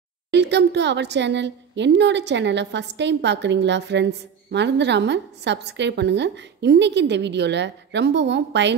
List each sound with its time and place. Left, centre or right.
0.3 s a woman's voice: right